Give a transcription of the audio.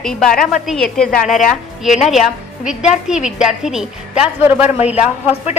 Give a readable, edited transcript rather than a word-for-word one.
बारामती येथे जाणाऱ्या येणाऱ्या विद्यार्थी विद्यार्थिनी, त्याचबरोबर महिला हॉस्पिटल.